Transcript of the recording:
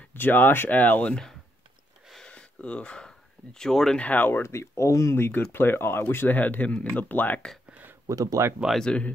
Josh Allen. Ugh. Jordan Howard, the only good player. Oh, I wish they had him in the black with a black visor.